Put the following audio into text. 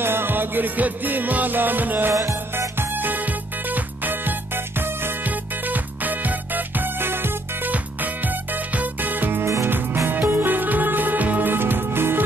Agir ketî mala min e.